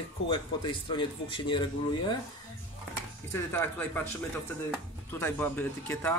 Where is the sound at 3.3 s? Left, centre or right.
Centre.